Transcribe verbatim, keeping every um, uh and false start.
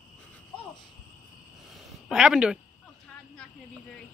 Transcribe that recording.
Oh. What happened to it? Oh, Todd's not gonna be very.